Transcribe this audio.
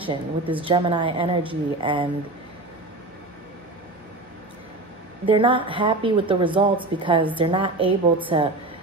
With this Gemini energy, and they're not happy with the results because they're not able to